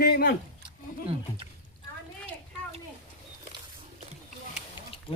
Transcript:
มัน